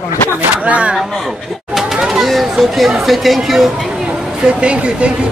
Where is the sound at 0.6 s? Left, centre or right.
Right.